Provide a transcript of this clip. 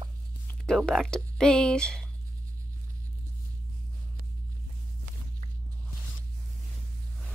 Go back to base.